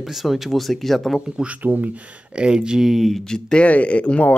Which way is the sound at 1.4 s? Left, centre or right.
Right.